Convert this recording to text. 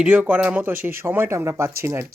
Video করার মতো সেই সময়টা আমরা পাচ্ছি না।